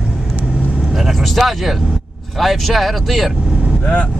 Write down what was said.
لأنك مستعجل، خايف شاهر يطير. لا.